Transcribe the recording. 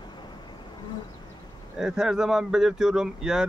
Evet, her zaman belirtiyorum, yer